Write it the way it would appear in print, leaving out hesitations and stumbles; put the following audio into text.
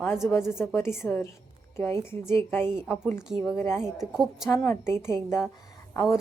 आजूबाजूचा परिसर किंवा इथली जे काही आपुलकी वगैरे आहे ते खूप छान वाटते इथे एकदा.